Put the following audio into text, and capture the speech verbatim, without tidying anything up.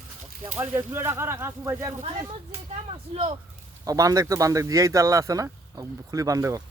সকালে যেগুলো টাকা রাখা সুবাই যান। সকালে মোর যে কাম আসলো। ও বান্ধেক তো বান্ধেক, জিয়াই তো আল্লাহ আছে না, ও খুলি বান্ধেক।